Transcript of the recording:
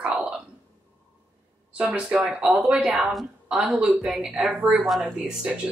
Column. So I'm just going all the way down, unlooping every one of these stitches.